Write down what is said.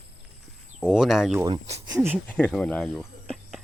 โอ้นาโยน นาโยน